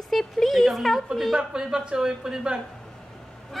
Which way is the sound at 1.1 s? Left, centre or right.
Centre.